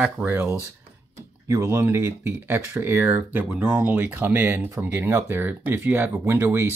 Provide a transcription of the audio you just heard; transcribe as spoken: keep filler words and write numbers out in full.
Rails, you eliminate the extra air that would normally come in from getting up there. If you have a window A